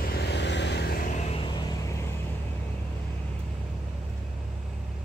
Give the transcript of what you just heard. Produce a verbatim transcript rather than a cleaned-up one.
(no speech)